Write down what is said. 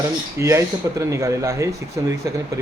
कारण EIचं पत्र निघालेलं आहे. शिक्षण निरीक्षकांनी.